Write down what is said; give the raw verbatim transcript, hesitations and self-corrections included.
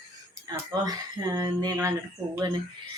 അപ്പോൾ ഇന്ന് ഞങ്ങൾ അങ്ങോട്ട് പോവുകയാണ്.